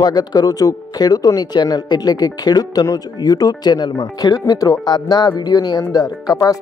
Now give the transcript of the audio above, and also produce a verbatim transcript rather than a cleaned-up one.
સ્વાગત કરું છું ખેડૂતોની ચેનલ એટલે કે ખેડૂત તનુજ યુટ્યુબ ચેનલમાં. ખેડૂત મિત્રો, આજના આ વિડીયોની અંદર કપાસ